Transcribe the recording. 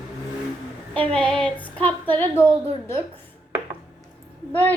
Evet, kaplara doldurduk. Böyle.